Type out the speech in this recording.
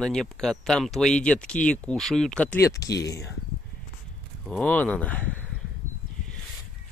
Небка, там твои детки кушают котлетки. Вон она.